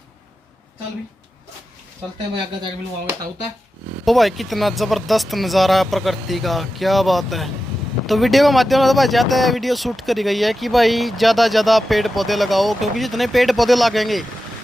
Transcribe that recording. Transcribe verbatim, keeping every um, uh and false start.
चल भी चलते हैं भाई, आगे जाके मिलवाऊंगा ताऊ। तो भाई कितना ज़बरदस्त नज़ारा है प्रकृति का, क्या बात है। तो वीडियो के माध्यम से भाई ज़्यादा वीडियो शूट करी गई है कि भाई ज़्यादा ज़्यादा पेड़ पौधे लगाओ, क्योंकि जितने पेड़ पौधे लगेंगे।